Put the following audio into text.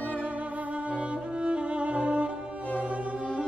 (no speech)